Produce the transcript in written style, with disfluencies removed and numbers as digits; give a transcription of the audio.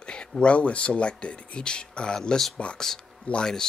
row is selected, each list box line is